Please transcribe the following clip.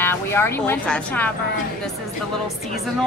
We already went to the tavern. This is the little seasonal.